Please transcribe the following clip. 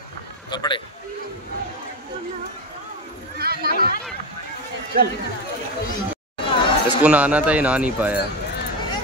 कपड़े। इसको नहाना था, ये नहा नहीं पाया।